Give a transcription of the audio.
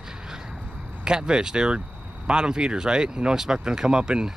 Catfish, they're bottom feeders, right? You don't expect them to come up and